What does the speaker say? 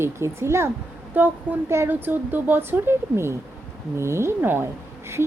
দেখেছিলাম তখন 13-14 বছরের মেয়ে, মেয়ে নয়।